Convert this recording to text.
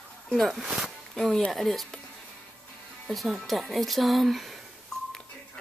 No. Oh yeah, it is. But it's not that. It's.